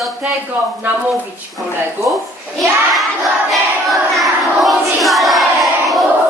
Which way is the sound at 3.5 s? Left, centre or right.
Centre.